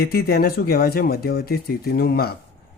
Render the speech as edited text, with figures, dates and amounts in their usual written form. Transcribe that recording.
તેથી તેને શું કહેવાય છે? મધ્યવર્તી સ્થિતિનું માપ.